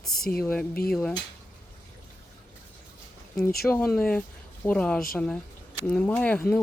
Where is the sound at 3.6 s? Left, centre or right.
Centre.